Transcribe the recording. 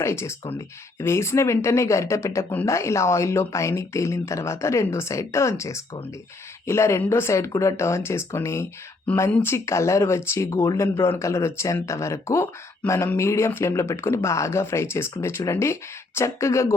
Fry చేసుకోండి. వేసిన వెంటనే గరిట పెట్టకుండా ఇలా ఆయిల్లో పైనకి తేలిన తర్వాత రెండో సైడ్ టర్న్ చేసుకోండి. ఇలా రెండో సైడ్ కూడా టర్న్ చేసుకొని మంచి కలర్ వచ్చి golden brown colour వచ్చేంత వరకు మనం మీడియం ఫ్లేమ్లో పెట్టుకొని బాగా ఫ్రై చేసుకుంటే చూడండి చక్కగా.